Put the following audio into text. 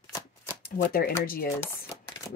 what their energy is.